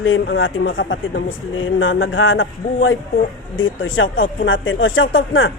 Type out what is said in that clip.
Ang ating mga kapatid na Muslim na naghanap buhay po dito. Shout out po natin. O, shout out na!